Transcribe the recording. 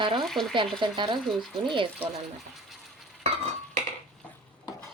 పులుపు ఎంత తింటారో చూసుకుని వేసుకోవాలన్నమాట.